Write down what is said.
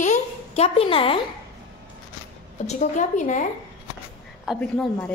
क्या पीना है बच्चे को? क्या पीना है? अब इग्नोर मारे।